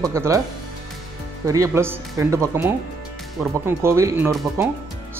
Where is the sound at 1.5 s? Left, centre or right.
Centre.